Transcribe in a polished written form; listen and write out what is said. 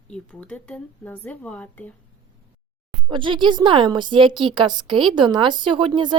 І будете називати. Отже, дізнаємось, які казки до нас сьогодні.